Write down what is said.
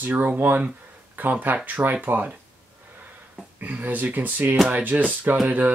01 compact tripod. As you can see, I just got it.